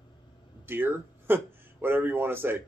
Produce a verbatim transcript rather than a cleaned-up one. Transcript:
Deer, whatever you want to say.